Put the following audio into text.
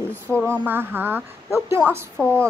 Eles foram amarrar. Eu tenho as fotos.